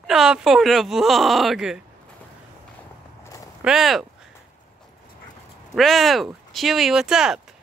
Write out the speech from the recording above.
Not for the vlog. Ro. Ro. Chewy, what's up?